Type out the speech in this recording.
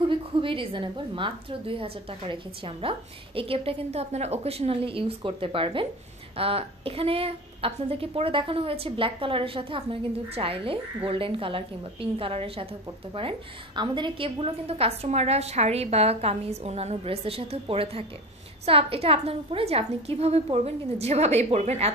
খুবই খুবই রিজনেবল, মাত্র 2000 টাকা রেখেছি আমরা। এই কেপটা কিন্তু আপনারা ওকেশনালি ইউজ করতে পারবেন। এখানে আপনাদেরকে পরে দেখানো হয়েছে ব্ল্যাক কালারের সাথে, আপনারা কিন্তু চাইলে গোল্ডেন কালার কিংবা পিঙ্ক কালারের সাথেও পরতে পারেন। আমাদের এই কেপগুলো কিন্তু কাস্টমাররা শাড়ি বা কামিজ অন্যান্য ড্রেসের সাথেও পরে থাকে। সো এটা আপনার উপরে যে আপনি কিভাবে পরবেন, কিন্তু যেভাবেই পরবেন।